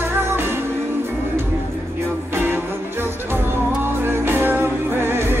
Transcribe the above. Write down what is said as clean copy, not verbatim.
You're feeling just heartache and pain.